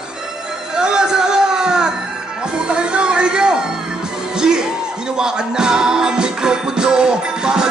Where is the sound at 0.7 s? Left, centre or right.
Centre.